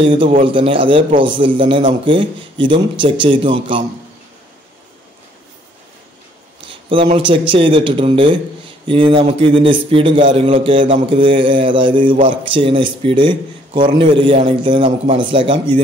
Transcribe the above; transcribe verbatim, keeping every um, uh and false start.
ചെയ്തതുപോലെ തന്നെ അതേ പ്രോസസ്സിൽ തന്നെ നമുക്ക് ഇതും ചെക്ക് ചെയ്ത് നോക്കാം. ഇപ്പോൾ നമ്മൾ ചെക്ക് ചെയ്തിട്ടിട്ടുണ്ട്. ഇനി നമുക്ക് ഇതിന്റെ സ്പീഡും കാര്യങ്ങളൊക്കെ നമുക്കിത്, അതായത് ഇത് വർക്ക് ചെയ്യുന്ന സ്പീഡ് കുറഞ്ഞു വരികയാണെങ്കിൽ തന്നെ നമുക്ക് മനസ്സിലാക്കാം ഇത്.